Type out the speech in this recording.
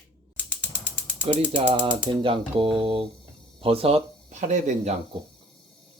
끓이자 된장국, 버섯 파래 된장국.